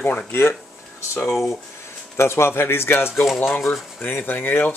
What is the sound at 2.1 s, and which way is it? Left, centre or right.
Speech, left.